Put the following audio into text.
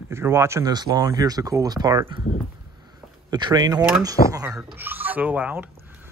If you're watching this long, here's the coolest part. The train horns are so loud.